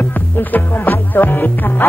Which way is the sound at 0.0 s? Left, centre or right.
Left.